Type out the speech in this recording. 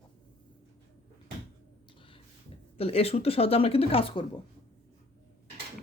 তাহলে এই সূত্র সাহায্যে আমরা কিন্তু কাজ করব।